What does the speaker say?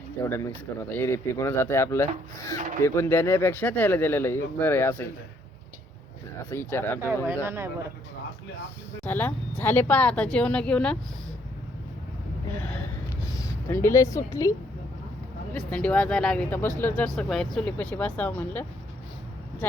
तेवढं मिक्स करून आता एरी फेकून जाते आपलं. फेकून देण्यापेक्षा त्याला दिलेलं आहे बरं आहे. असं विचार आमच्या मम्मीचा. काय व्हायना नाही बरं. चला, झाले पा आता जेवण घेऊन. थंडी लय सुटली, लयच थंडी वाजायला लागली, तर बसलो जरसं बाहेर चुलीपाशी बसावं म्हणलं.